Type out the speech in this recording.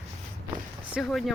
Сьогодні.